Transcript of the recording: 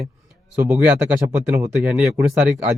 So बघूया आता कशा पद्धतीने होतं. ह्यांनी 19 तारीख आधी.